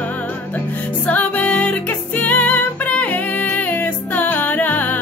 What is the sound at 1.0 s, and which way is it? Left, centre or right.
Music, left.